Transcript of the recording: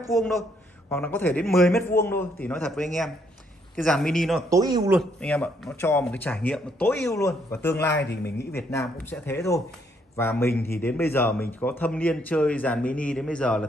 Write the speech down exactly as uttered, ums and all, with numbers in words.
Vuông thôi, hoặc là có thể đến mười mét vuông thôi. Thì nói thật với anh em, cái dàn mini nó là tối ưu luôn anh em ạ, nó cho một cái trải nghiệm nó tối ưu luôn. Và tương lai thì mình nghĩ Việt Nam cũng sẽ thế thôi. Và mình thì đến bây giờ mình có thâm niên chơi dàn mini đến bây giờ là.